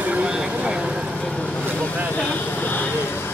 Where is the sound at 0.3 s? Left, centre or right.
Centre.